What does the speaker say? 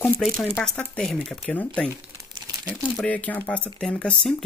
Comprei também pasta térmica, porque não tem. Aí comprei aqui uma pasta térmica simples.